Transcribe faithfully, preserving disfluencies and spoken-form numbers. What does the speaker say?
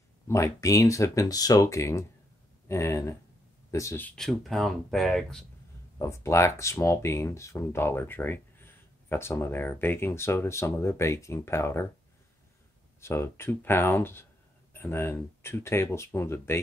My beans have been soaking, and this is two pound bags of black small beans from Dollar Tree. Got some of their baking soda, some of their baking powder. So two pounds, and then two tablespoons of baking.